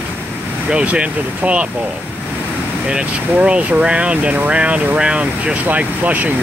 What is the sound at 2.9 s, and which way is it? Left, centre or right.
Speech, centre.